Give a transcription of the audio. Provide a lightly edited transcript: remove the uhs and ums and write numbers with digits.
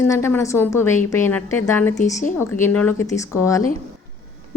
ఏంటంటే మన సోంపు వేగిపోయినట్టే. దాన్ని తీసి ఒక గిన్నెలోకి తీసుకోవాలి.